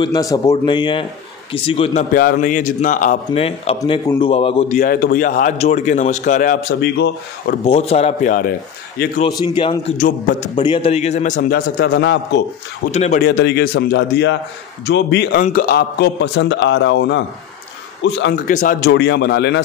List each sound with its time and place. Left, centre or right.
0.0 s a man's voice: centre
2.1 s a man's voice: left
7.6 s a man's voice: left
9.2 s a man's voice: centre
9.9 s a man's voice: left
11.9 s a man's voice: left
12.9 s a man's voice: left
13.3 s a man's voice: left
18.5 s a man's voice: left